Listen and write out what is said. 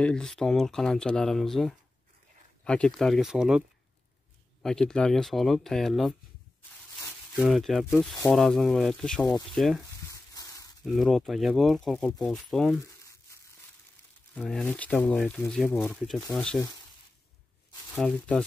Ildiz tomir qalamchalarimizni paketlarga solib tayyorlab jo'natyapmiz. Xorazm viloyati Shovotga, Nurotaga bor, Qoraqalpog'iston, ya'ni ikkita viloyatimizga bor. Ko'chat mana shu har bittasi.